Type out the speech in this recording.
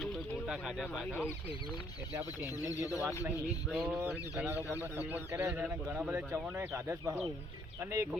કોઈ ગોટા ખાધા પાછા, એટલે આપણે ટેન્શન જેવી તો વાત નહીં. તો ઘણા લોકો આપણે સપોર્ટ કર્યા છે અને ઘણા બધા ચવાનો એક આદર્શ ભાવ અને એક.